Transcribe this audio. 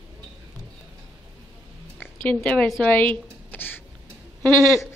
¿Quién te besó ahí?